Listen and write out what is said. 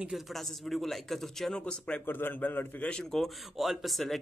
फटाफट इस वीडियो को लाइक कर दो, चैनल को सब्सक्राइब कर दो and bell notification को ऑल पर सेलेक्ट।